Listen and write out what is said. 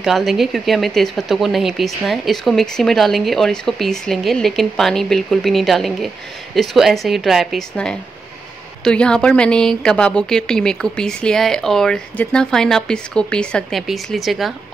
निकाल देंगे क्योंकि हमें तेज़पत्तों को नहीं पीसना है। इसको मिक्सी में डालेंगे और इसको पीस लेंगे, लेकिन पानी बिल्कुल भी नहीं डालेंगे, इसको ऐसे ही ड्राई पीसना है। तो यहाँ पर मैंने कबाबों के कीमे को पीस लिया है और जितना फ़ाइन आप इसको पीस सकते हैं पीस लीजिएगा।